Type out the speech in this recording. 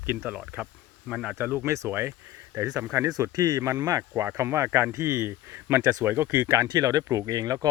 กินตลอดครับ มันอาจจะลูกไม่สวย แต่ที่สำคัญที่สุดที่มันมากกว่าคำว่าการที่มันจะสวยก็คือการที่เราได้ปลูกเองแล้วก็